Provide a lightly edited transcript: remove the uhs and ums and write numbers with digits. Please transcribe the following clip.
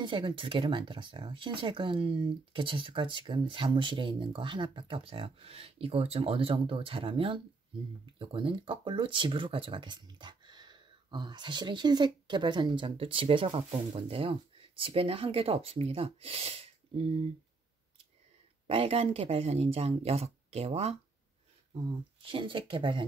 흰색은 두 개를 만들었어요. 흰색은 개체수가 지금 사무실에 있는 거 하나밖에 없어요. 이거 좀 어느 정도 자라면 요거는 거꾸로 집으로 가져가겠습니다. 사실은 흰색 개발선인장도 집에서 갖고 온 건데요. 집에는 한 개도 없습니다. 빨간 개발선인장 6개와 흰색 개발선.